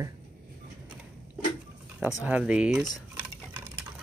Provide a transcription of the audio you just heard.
They also have these.